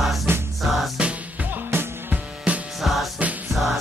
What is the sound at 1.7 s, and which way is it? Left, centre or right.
Music, right.